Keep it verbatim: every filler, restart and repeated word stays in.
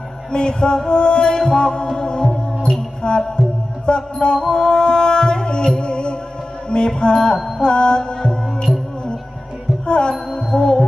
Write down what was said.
มีเคยของ ขัดสักน้อย มีภาคพลัน พันผู